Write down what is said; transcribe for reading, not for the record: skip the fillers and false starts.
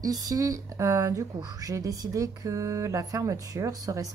Ici, du coup, j'ai décidé que la fermeture serait